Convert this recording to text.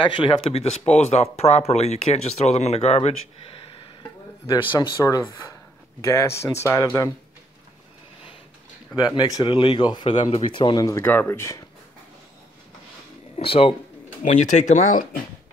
Actually have to be disposed of properly. You can't just throw them in the garbage. There's some sort of gas inside of them that makes it illegal for them to be thrown into the garbage. So when you take them out,